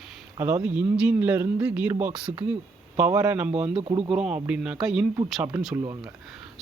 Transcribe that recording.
அதாவது இன்ஜின்லேருந்து கீர் பாக்ஸுக்கு பவரை நம்ம வந்து கொடுக்குறோம் அப்படின்னாக்கா இன்புட் ஷாஃப்ட்னு சொல்லுவாங்க.